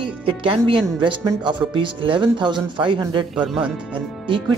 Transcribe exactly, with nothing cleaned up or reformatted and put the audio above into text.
It can be an investment of rupees eleven thousand five hundred per month and equity.